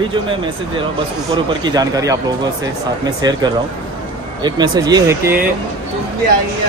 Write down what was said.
जो मैं मैसेज दे रहा हूँ, बस ऊपर ऊपर की जानकारी आप लोगों से साथ में शेयर कर रहा हूँ। एक मैसेज ये है कि।